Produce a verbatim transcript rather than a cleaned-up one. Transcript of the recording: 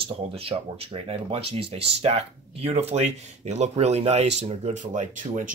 To hold it shut works great. And I have a bunch of these. They stack beautifully. They look really nice, and they're good for like two inches.